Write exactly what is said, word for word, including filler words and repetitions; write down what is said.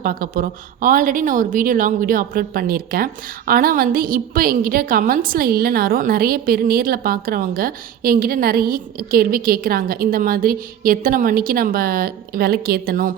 பார்க்க போகிறோம். ஆல்ரெடி நான் ஒரு video long video upload பண்ணியிருக்கேன். ஆனால் வந்து இப்போ என்கிட்ட கமெண்ட்ஸில் இல்லைனாலும் நிறைய பேர் நேரில் பார்க்குறவங்க என்கிட்ட நிறைய கேள்வி கேட்குறாங்க. இந்த மாதிரி எத்தனை மணிக்கு நம்ம விளக்கேற்றணும்?